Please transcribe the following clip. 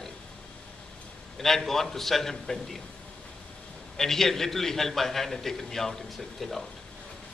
And I had gone to sell him Pentium. And he had literally held my hand and taken me out and said, get out.